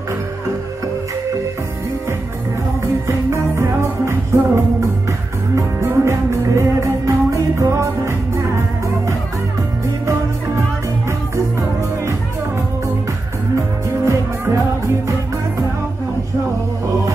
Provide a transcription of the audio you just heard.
You take myself, you take my self-control. You got me living only for the night. Before the morning comes, the story's told. You take myself, you take my self-control.